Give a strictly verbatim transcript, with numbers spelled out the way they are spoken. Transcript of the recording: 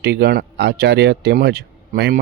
ટ્રસ્ટીગણ, આચાર્ય તેમજ મહેમાન.